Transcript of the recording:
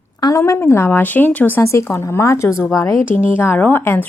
အားလုံးပဲမင်္ဂလာပါရှင်။ချိုဆန်းစီကော်နာမှာကြိုဆိုပါရစေ။ဒီနေ့ကတော့ N3